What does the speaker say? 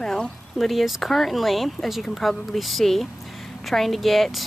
Well, Lydia's currently, as you can probably see, trying to get